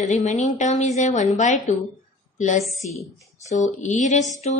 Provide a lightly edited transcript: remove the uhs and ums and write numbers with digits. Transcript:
Remaining term is a 1 by 2 plus c. So e raised to